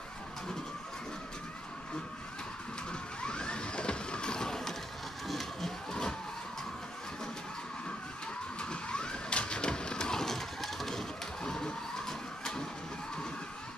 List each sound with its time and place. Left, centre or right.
2.9 s a sound: left
5.3 s vehicle: centre
8.5 s vehicle: left; by 11.1 s centre
11.4 s printer: centre